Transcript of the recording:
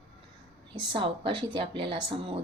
आणि सावकाश इथे आपल्याला असा मोदक.